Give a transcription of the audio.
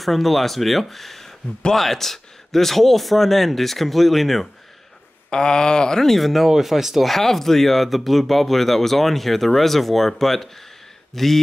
From the last video, but this whole front end is completely new. I don't even know if I still have the blue bubbler that was on here, the reservoir, but the